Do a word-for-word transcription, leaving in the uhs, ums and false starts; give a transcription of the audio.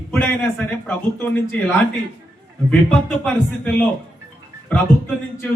ఎప్పుడైనా సరే ప్రభుత్వం నుంచి ఇలాంటి విపత్తు పరిస్థితుల్లో ప్రభుత్వం నుంచి.